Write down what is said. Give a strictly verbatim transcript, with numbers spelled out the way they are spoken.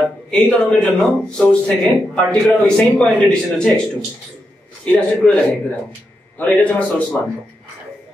এই তরঙ্গের জন্য সোর্স থেকে পার্টিকুলার ওই সেম পয়েন্টের ডিস্টেন্স হচ্ছে x two. Illustrate করে দেখেন একটু, দেখো, ধরো এটা হচ্ছে আমার সোর্স ওয়ান।